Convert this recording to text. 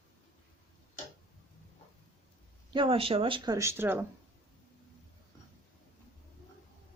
Yavaş yavaş karıştıralım.